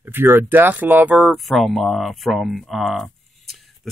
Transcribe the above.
If you're a death lover from the